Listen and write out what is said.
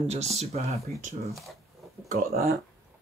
I'm just super happy to have got that.